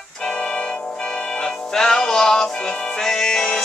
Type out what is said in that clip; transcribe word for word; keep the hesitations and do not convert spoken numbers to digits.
I fell off the face.